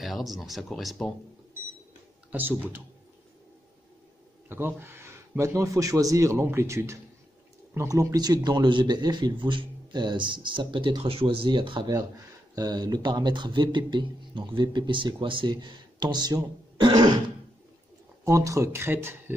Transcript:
Hz, donc ça correspond à ce bouton. D'accord? Maintenant, il faut choisir l'amplitude. Donc l'amplitude dans le GBF, ça peut être choisi à travers le paramètre VPP. Donc VPP, c'est quoi? C'est tension entre crête.